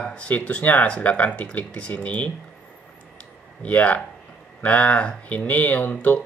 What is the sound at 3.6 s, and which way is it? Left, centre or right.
Speech, left.